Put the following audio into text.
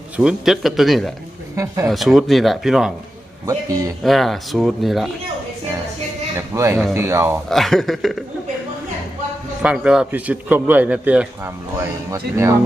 07 กับตัวนี้แหละ สูตรนี่แหละพี่น้อง เบิดปี สูตรนี่แหละ อยากรวยก็ซื้อเอา ฟังแต่ว่าพิชิตความรวยเนี่ยเตี้ย ความรวยงวดที่แล้ว